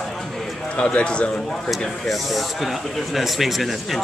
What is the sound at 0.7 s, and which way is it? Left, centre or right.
Speech, centre.